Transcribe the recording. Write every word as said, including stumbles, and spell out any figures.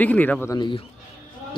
दिख नहीं रहा, पता नहीं क्यों।